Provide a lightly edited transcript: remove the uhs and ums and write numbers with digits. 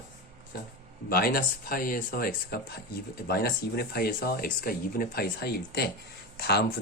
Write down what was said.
자, 마이너스 파이에서 x가 마이너스 2분의 파이에서 x가 2분의 파이 사이일 때 다음.